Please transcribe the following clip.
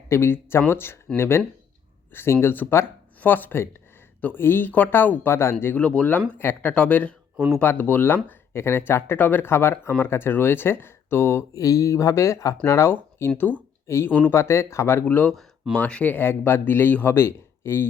Table চামচ নেবেন single super phosphate. তো এই কটা উপাদান যেগুলো বললাম, একটা টবের অনুপাত বললাম, এখানে 4টে টবের খাবার আমার কাছে রয়েছে। তো এইভাবে আপনারাও কিন্তু এই অনুপাতে খাবারগুলো মাসে একবার দিলেই হবে। এই।